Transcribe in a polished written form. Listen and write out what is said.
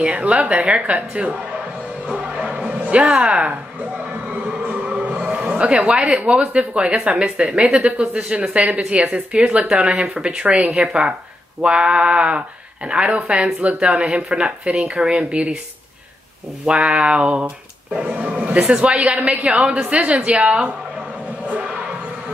I love that haircut too. Yeah. Okay, what was difficult? I guess I missed it. Made the difficult decision to stay in BTS. His peers looked down on him for betraying hip-hop. Wow. And idol fans looked down on him for not fitting Korean beauty. Wow. This is why you gotta make your own decisions, y'all.